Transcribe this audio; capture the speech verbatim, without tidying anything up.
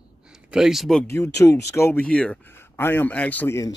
Facebook, YouTube, Scobie here. I am actually in